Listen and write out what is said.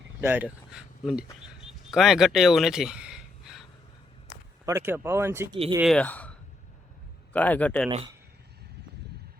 Direct મંદિર. કાંઈ ઘટે એવું નથી. પડખે પવન ચીકી છે, કાંઈ ઘટે નહીં.